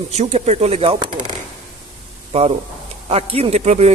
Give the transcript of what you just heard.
Sentiu que apertou legal, pô. Parou. Aqui não tem problema.